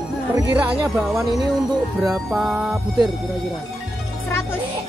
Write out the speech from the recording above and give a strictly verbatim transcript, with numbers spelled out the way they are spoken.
Perkiraannya bakwan ini untuk berapa butir kira-kira? seratus.